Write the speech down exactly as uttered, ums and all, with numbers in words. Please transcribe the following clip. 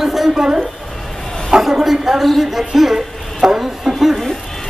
পাবেন। আশা করি খেলাটা যদি দেখিয়ে তাহলে যদি শিখিয়ে দিই।